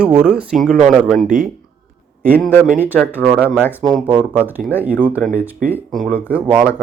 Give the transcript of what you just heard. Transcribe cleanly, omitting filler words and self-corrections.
இது ஒரு single owner வண்டி. இந்த மினி டிராக்டரோட மேக்ஸிமம் பவர் பார்த்துட்டிங்கன்னா 22 HP. உங்களுக்கு வாழைக்காய்.